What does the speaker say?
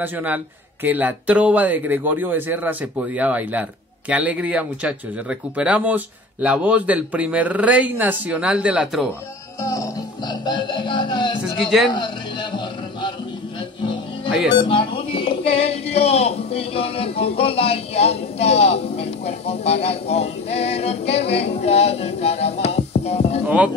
Nacional que la trova de Gregorio Becerra se podía bailar. ¡Qué alegría, muchachos! Recuperamos la voz del primer rey nacional de la trova. Este es Guillén. Ahí viene. Y yo le pongo la llanta, el cuerpo para el bombero que venga de Caramanta.